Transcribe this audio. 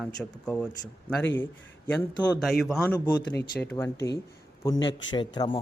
చెప్పుకోవచ్చు. మరి ఎంతో దైవానుభూతినిచ్చేటువంటి పుణ్యక్షేత్రము.